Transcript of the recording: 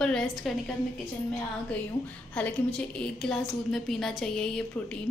Rest करने के बाद मैं किचन में आ गई हूँ। हालांकि मुझे एक गिलास दूध में पीना चाहिए ये प्रोटीन।